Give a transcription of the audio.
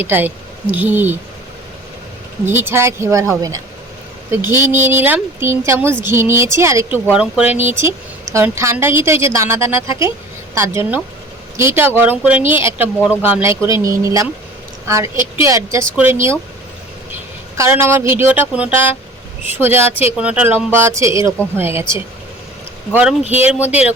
এটাই ঘি, ঘি ছাড়া খেবার হবে না। তো ঘি নিয়ে নিলাম, 3 চামচ ঘি নিয়েছি, আর একটু গরম করে নিয়েছি, কারণ ঠান্ডা ঘিতে ওই যে দানা দানা থাকে, তার জন্য ঘিটা গরম করে নিয়ে একটা বড় গামলায় করে নিয়ে নিলাম। আর একটু অ্যাডজাস্ট করে নিও, কারণ আমার ভিডিওটা কোনোটা সোজা আছে, কোনোটা লম্বা আছে, এরকম হয়ে গেছে। গরম ঘিয়ের মধ্যে।